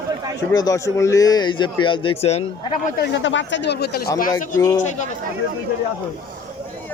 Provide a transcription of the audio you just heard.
সুপ্রিয় দর্শক মণ্ডলী, এই যে পেঁয়াজ দেখছেন, আমরা একটু।